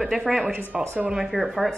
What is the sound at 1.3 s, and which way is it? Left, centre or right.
Speech, centre.